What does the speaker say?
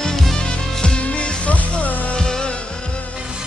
حلمي صحا.